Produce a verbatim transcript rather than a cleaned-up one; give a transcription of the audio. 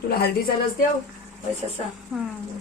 तुला हळदीचा रस द्याव बस असा.